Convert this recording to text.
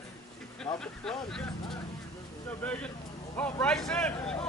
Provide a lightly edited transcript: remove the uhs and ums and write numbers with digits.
Not the flood. Come on, Bryson.